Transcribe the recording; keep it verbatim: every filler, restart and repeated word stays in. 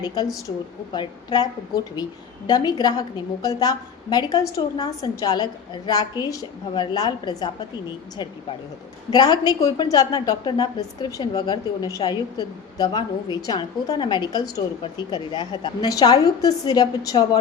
Medical store ઉપર trap ગોઠવી dummy ગ્રાહકને મોકલતા મેડિકલ સ્ટોરના સંચાલક રાકેશ ભંવરલાલ પ્રજાપતિને ઝડપી પાડ્યો હતો. ગ્રાહકને કોઈપણ જાતના ડોક્ટરના પ્રિસ્ક્રિપ્શન વગર તેઓ નશાયુક્ત દવાનું વેચાણ પોતાના મેડિકલ સ્ટોર ઉપરથી કરી રહ્યા હતા. નશાયુક્ત સિરપ છ.